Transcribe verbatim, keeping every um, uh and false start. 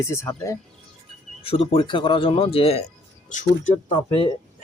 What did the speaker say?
ছাদে শুধু পরীক্ষা করার জন্য যে সূর্যের তাপে।